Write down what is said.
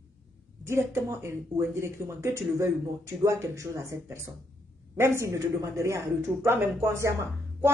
Directement ou indirectement, que tu le veuilles ou non, tu dois quelque chose à cette personne. Même s'il ne te demande rien en retour, toi-même consciemment.